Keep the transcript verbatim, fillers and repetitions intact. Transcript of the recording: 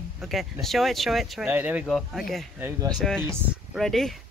Okay, show it, show it, show it. Right, there we go. Okay. There we go. It's a Sure. piece. Ready?